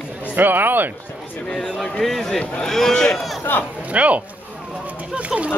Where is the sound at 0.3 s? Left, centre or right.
Right.